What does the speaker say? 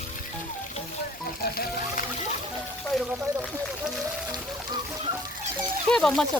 Khe bo masa.